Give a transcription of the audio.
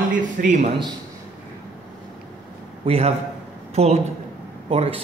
Only 3 months we have pulled or.